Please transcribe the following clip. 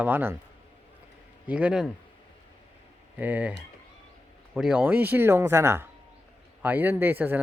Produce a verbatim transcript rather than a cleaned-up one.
많은 이거는 에, 우리가 온실 농사나 아, 이런 데 있어서는.